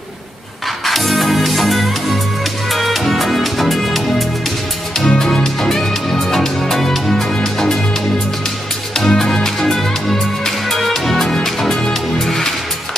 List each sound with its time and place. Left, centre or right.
0.8 s music: centre
4.9 s music: centre
8.9 s music: centre